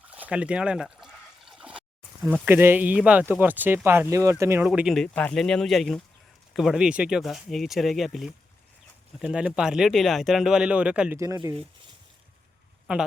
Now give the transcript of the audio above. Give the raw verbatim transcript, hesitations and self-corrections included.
കല്ലുത്തിനെ കളയണ്ട. നമുക്കിത് ഈ ഭാഗത്ത് കുറച്ച് പരല് പോലത്തെ മീനോട് കുടിക്കുന്നുണ്ട്. പരല് തന്നെയാണെന്ന് വിചാരിക്കുന്നു. നമുക്ക് ഇവിടെ വീശി നോക്കി നോക്കാം ഈ ചെറിയ ഗ്യാപ്പിൽ. നമുക്ക് എന്തായാലും പരല് കിട്ടിയില്ല. ആദ്യത്തെ രണ്ട് വലയിൽ ഓരോ കല്ലുത്തിയാണ് കിട്ടിയത്. കണ്ടാ.